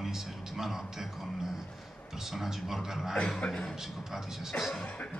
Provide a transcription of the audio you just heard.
L'ultima notte con personaggi borderline, psicopatici, assassini.